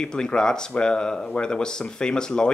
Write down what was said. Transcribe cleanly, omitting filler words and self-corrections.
People in Graz where there was some famous lawyer.